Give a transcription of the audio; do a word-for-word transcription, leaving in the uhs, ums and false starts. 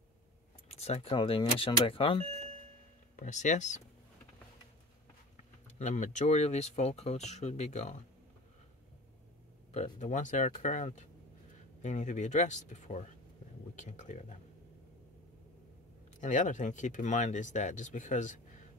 Cycle the ignition back on. Press yes. And the majority of these fault codes should be gone. But the ones that are current, they need to be addressed before we can clear them. And the other thing to keep in mind is that just because